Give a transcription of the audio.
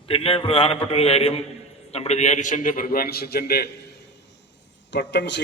പിന്നെ പ്രധാനപ്പെട്ട ഒരു കാര്യം, നമ്മുടെ വിയാരിച്ചന്റെ ബർഗ്വാൻസിച്ചന്റെ പട്ടം.